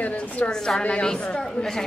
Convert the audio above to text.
And start an IV on her. Okay.